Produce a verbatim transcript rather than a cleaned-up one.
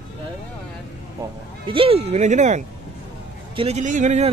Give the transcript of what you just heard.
Oh. Iki nggone jenengan. Cilik-cilik iki nggone jenengan.